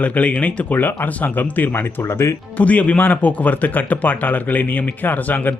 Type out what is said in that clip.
இணைத்துக் கொள்ள அரசாங்கம் தீர்மானித்துள்ளது. புதிய விமான போக்குவரத்து கட்டுப்பாட்டாளர்களை நியமிக்க அரசாங்கம்